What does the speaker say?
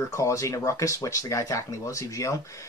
Causing a ruckus, which the guy technically was, he was yelling.